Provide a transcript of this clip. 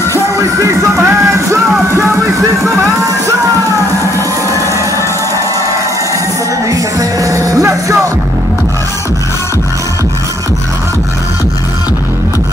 Can we see some hands up? Can we see some hands up? Let's go!